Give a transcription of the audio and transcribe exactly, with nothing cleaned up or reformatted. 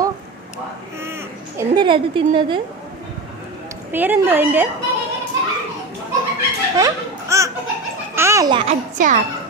എന്തിനാ അത് തിന്നത്? പേരെന്തോ അതിന്റെ? അല്ല, അച്ചാർ.